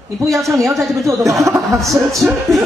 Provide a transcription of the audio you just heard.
你不要唱，你要在这边做什么？神经病。